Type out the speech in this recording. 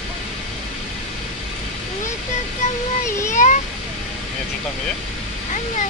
Niečo tam je? Niečo tam je? Áno.